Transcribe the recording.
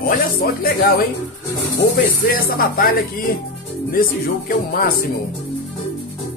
Olha só que legal, hein? Vou vencer essa batalha aqui nesse jogo que é o máximo.